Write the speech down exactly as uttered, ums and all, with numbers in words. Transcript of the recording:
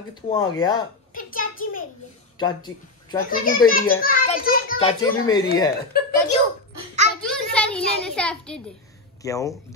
कित्थों आ गया? फिर चाची मेरी है। चाची चाची भी तेरी है, चाची भी मेरी है। चाचू चाचू सही लेने से दे। क्यों?